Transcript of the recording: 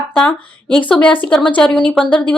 આપતા 182 કર્મચારીઓની 15 દિવસ.